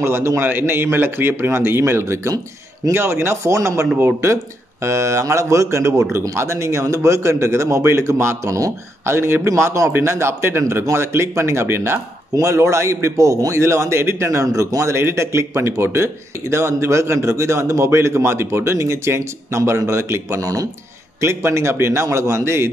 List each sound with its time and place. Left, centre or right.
0.0 s a man's voice: right
9.0 s speech: right
12.4 s a man's voice: right
21.2 s a man's voice: right